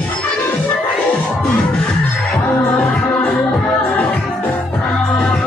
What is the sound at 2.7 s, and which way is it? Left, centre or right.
Music, left.